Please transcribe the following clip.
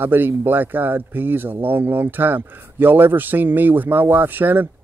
I've been eating black-eyed peas a long, long time. Y'all ever seen me with my wife, Shannon?